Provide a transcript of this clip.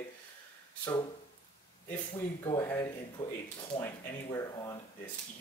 So if we go ahead and put a point anywhere on this